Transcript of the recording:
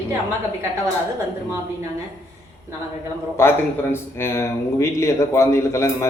அம்மாக்கு அப்படி கட்ட வராது, வந்துருமா அப்படின்னாங்க. நாங்கள் கிளம்புறோம். பார்த்துங்க ஃப்ரெண்ட்ஸ், உங்கள் வீட்லேயே ஏதாவது குழந்தைகளுக்கெல்லாம் இந்த மாதிரி.